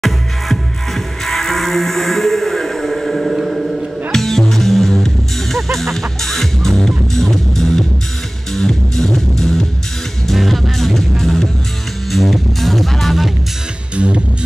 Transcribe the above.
Vai lá, vai lá, vai lá, vai lá. Vai lá, vai.